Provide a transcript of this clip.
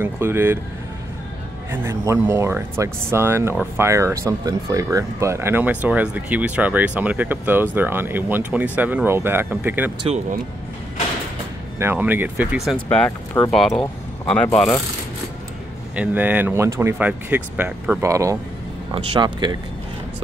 Included. And then one more. It's like sun or fire or something flavor. But I know my store has the kiwi strawberry, so I'm gonna pick up those. They're on a 127 rollback. I'm picking up two of them. Now I'm gonna get 50 cents back per bottle on Ibotta, and then 125 kicks back per bottle on Shopkick. So